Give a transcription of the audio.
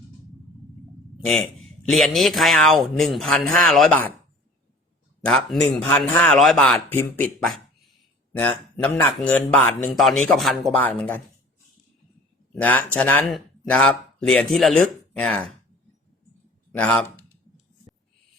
นี่เหรียญนี้ใครเอา1,500 บาท นะครับ1,500 บาทพิมพ์ปิดไป นะน้ำหนักเงินบาทหนึ่งตอนนี้ก็พันกว่าบาทเหมือนกัน นะฉะนั้นนะครับเหรียญที่ระลึก นะครับ